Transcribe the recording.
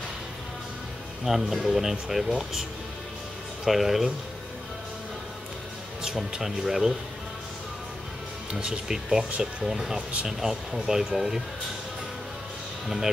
And number one in Firebox, Fire Island. It's from Tiny Rebel. And this is Beatbox at 4.5% alcohol by volume. An